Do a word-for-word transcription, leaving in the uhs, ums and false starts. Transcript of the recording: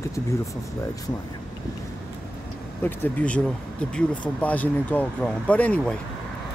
Look at the beautiful flags flying. Look at the beautiful, the beautiful Bosnian gold growing. But anyway,